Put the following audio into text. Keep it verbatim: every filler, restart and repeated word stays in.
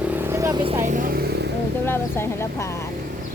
จะเราไปใส่เนาะ เออจังเราไปใส่ให้ละผ่าน